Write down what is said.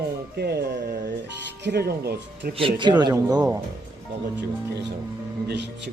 꽤 10kg 정도 들깨를 10kg 정도? 먹었죠. 계속. 이제.